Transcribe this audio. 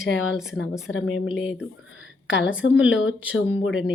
చేయాల్సిన అవసరం ఏమి లేదు. కలసములో చెంబుడు.